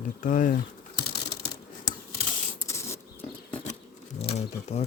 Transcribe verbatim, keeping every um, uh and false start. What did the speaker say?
Літає. Давайте так.